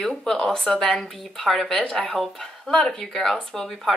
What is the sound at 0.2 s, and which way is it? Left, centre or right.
Speech, centre.